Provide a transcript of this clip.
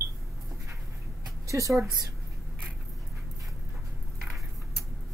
Two swords.